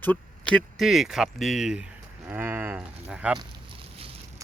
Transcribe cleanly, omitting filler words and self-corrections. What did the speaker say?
ชุด kit ที่ขับดี นะครับ